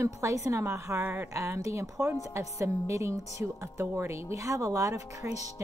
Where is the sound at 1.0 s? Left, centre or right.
Right.